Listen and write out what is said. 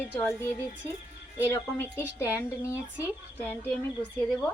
জল দিয়ে দিচ্ছি। এরকম একটি স্ট্যান্ড নিয়েছি, স্ট্যান্ডটি আমি বসিয়ে দেব।